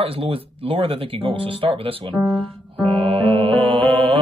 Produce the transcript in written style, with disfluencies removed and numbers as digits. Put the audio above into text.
As low as lower than they can go. So start with this one.